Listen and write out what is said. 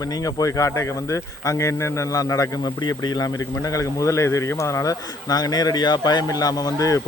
இப்போ நீங்கள் போய் காட்டக்க வந்து அங்கே என்னென்னலாம் நடக்கும், எப்படி எப்படி எல்லாம் இருக்கும்னு எங்களுக்கு முதல்ல தெரியும். அதனால் நாங்கள் நேரடியாக பயம் இல்லாமல் வந்து.